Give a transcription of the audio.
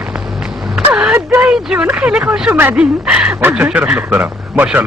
دایی جون خیلی خوش اومدین. متشکرم دخترم. ماشاءالله.